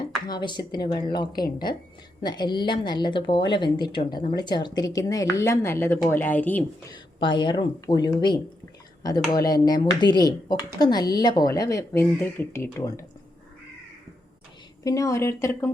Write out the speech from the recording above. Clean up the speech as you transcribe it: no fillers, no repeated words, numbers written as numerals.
ആവശ്യത്തിന് വെള്ളമൊക്കെ ഉണ്ട്. എല്ലാം നല്ലതുപോലെ വെന്തിട്ടുണ്ട്. നമ്മൾ ചേർത്തിരിക്കുന്ന എല്ലാം നല്ലതുപോലെ അരിയും പയറും ഉലുവയും അതുപോലെ തന്നെ മുതിരയും ഒക്കെ നല്ല പോലെ വെന്ത് കിട്ടിയിട്ടുമുണ്ട്. പിന്നെ ഓരോരുത്തർക്കും